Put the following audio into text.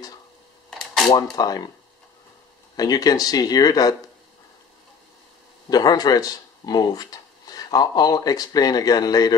One time. And you can see here that the hundreds moved. I'll explain again later.